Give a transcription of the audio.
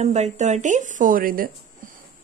Number 34 இது.